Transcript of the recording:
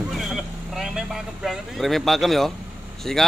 Reme pakem banget iki. Reme pakem yo. Sikat.